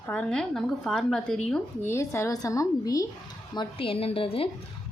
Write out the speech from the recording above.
பாருங்கள், நமக்கு ஃபார்முலா தெரியும். ஏ சர்வசமம் பி மட்டு என்னன்றது.